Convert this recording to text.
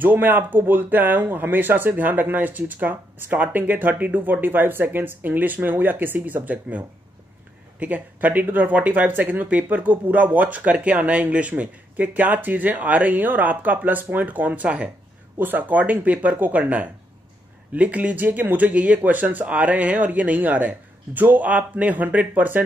जो मैं आपको बोलते आया हूं हमेशा से ध्यान रखना इस चीज का, स्टार्टिंग के 30 to 45 seconds English में हो या किसी भी सब्जेक्ट में हो, ठीक है, 30 to 45 seconds में पेपर को पूरा वॉच करके आना है इंग्लिश में कि क्या चीजें आ रही हैं और आपका प्लस पॉइंट कौन सा है, उस अकॉर्डिंग पेपर को करना है। लिख लीजिए कि मुझे ये क्वेश्चंस आ रहे हैं और ये नहीं आ रहे हैं। जो आपने 100%